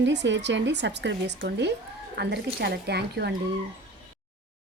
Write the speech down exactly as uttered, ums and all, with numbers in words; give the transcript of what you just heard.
Share చేయండి, subscribe చేసుకోండి. అందరికీ చాలా thank you అండి.